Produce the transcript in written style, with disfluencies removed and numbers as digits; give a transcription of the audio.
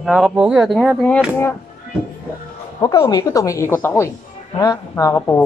Nakakapogi, ah. Tingnan, tingnan, tingnan. Huwag ka umikot, umiikot ako eh. Nga, nakakapogi.